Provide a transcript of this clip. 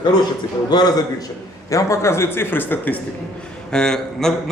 Хороші цифри, в два рази більше. Я вам показую цифри статистики. На